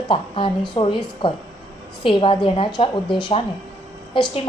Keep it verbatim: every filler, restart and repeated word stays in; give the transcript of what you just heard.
आणि सोयीस्कर सेवा देण्याच्या उद्देशाने एस टी.